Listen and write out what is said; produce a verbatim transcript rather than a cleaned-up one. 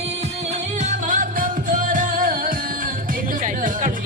काढून.